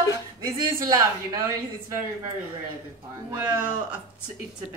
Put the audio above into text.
This is love, you know. It's very, very rare to find. Well, it's